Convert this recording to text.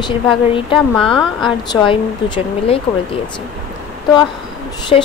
বেশিরভাগ রেডিটা মা আর জয় দুজন মিলেই করে দিয়েছে। তো শেষ।